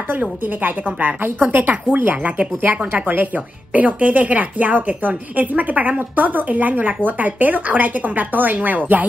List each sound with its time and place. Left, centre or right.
0.1 s speech: right